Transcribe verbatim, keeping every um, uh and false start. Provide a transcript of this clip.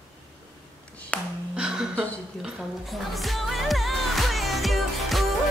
Gente de Deus, tá louco.